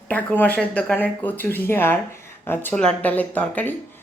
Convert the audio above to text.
ঠাকুরমশাইয়ের দোকানের কচুরি আর ছোলার ডালের তরকারি।